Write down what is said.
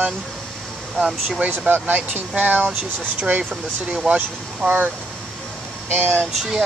She weighs about 19 pounds. She's a stray from the city of Washington Park, and she